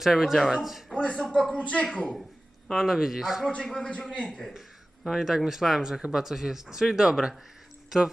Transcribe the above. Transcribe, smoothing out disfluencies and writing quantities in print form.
Zaczęły działać. One są po kluczyku, O, no widzisz. A kluczyk był wyciągnięty. No i tak myślałem, że chyba coś jest. Czyli dobra. To.